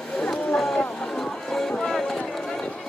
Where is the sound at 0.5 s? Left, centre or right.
Centre.